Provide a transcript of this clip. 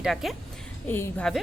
এটাকে এইভাবে।